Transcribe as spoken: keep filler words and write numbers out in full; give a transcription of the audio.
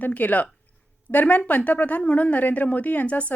केलं. दरम्यान, पंतप्रधान म्हणून नरेंद्र मोदी यांचा.